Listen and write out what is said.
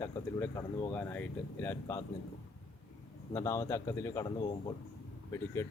അക്കത്തിലൂടെ കടന്നു പോകാനായിട്ട് എല്ലാവരും കാത്തു നിൽക്കും. 12-ാമത്തെ അക്കത്തിൽ കടന്നു പോകുമ്പോൾ വെടിക്കെട്ട്.